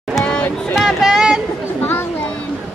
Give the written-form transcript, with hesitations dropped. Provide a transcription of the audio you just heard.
Ben. Come on, Ben. Falling.